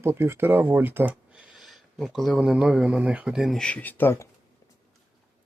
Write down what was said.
По 1,5 вольта. Ну, коли вони нові, на них 1,6. Так.